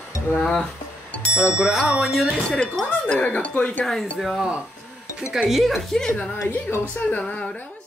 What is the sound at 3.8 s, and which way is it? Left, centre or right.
Speech, centre.